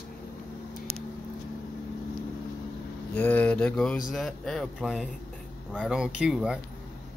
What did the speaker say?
Yeah, there goes that airplane. Right on cue, right?